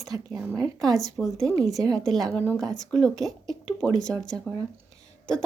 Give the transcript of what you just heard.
থাকে আমার কাজ বলতে নিজের হাতে লাগানো গাছগুলোকে একটু পরিচর্যা করা। তো।